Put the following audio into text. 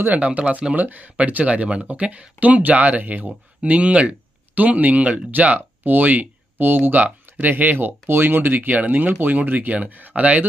രണ്ടാമത്തെ ക്ലാസ്സിൽ നമ്മൾ പഠിച്ച കാര്യമാണ്. ഓക്കെ, തും ജാ രഹേ ഹോ, നിങ്ങൾ, തും നിങ്ങൾ, ജ പോയി, പോകുക, രഹേ ഹോ പോയിക്കൊണ്ടിരിക്കുകയാണ്, നിങ്ങൾ പോയിക്കൊണ്ടിരിക്കുകയാണ്. അതായത്